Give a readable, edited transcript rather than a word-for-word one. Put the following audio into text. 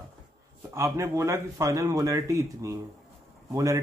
तो आपने बोला कि फाइनल मोलैरिटी इतनी है, मोलैरिटी।